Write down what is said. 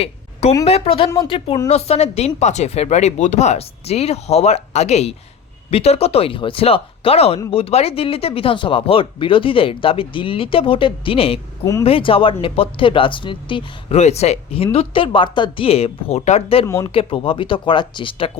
কুম্ভে প্রধানমন্ত্রী পুণ্যস্নানের দিন 5ই ফেব্রুয়ারি বুধবার স্থির হওয়ার আগেই বিতর্ক তৈরি হয়েছিল, কারণ বুধবারই দিল্লিতে বিধানসভা ভোট। বিরোধীদের দাবি, দিল্লিতে ভোটের দিনে কুম্ভে যাওয়ার নেপথ্যে রাজনীতি রয়েছে। হিন্দুত্বের বার্তা দিয়ে ভোটারদের মনকে প্রভাবিত করার চেষ্টা।